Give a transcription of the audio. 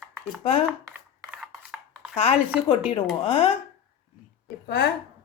இப்போ தாளித்து கொட்டிடுவோம். இப்போ.